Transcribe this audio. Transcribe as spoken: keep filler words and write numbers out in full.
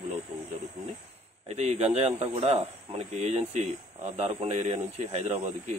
అవుతుంది జరుగుతుంది. అయితే ఈ గంజాయి అంతా కూడా మనకి ఏజెన్సీ దారకొండ ఏరియా నుంచి హైదరాబాద్కి.